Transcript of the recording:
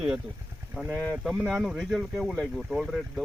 હતું. અને તમને આનું રિઝલ્ટ કેવું લાગ્યું ટોલરેટ?